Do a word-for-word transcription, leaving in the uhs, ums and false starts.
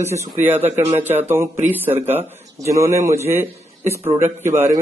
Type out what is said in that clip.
से शुक्रिया अदा करना चाहता हूँ प्रीत सर का, जिन्होंने मुझे इस प्रोडक्ट के बारे में।